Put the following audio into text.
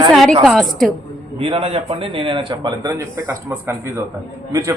Sorry cost. మీరైనా చెప్పండి, నేనైనా చెప్పాలి. ఇద్దరం చెప్తే కస్టమర్స్ కన్ఫ్యూజ్ అవుతారు. మీరు.